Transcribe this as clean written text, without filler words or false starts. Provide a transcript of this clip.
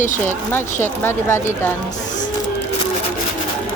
Shake, mag shake, body body dance.